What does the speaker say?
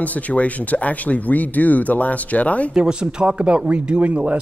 Situation to actually redo The Last Jedi? There was some talk about redoing The Last